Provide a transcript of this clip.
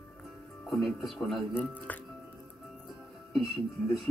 Conectas con alguien y sin decir.